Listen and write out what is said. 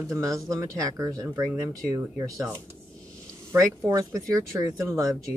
The Muslim attackers and bring them to yourself. Break forth with your truth and love, Jesus.